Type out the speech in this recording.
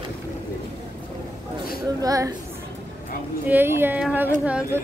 तो बस यही है यहाँ पे सारा कुछ।